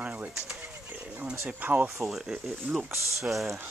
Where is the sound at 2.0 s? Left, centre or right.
Centre.